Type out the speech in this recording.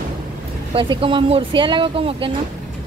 Pues sí, como es murciélago, como que no.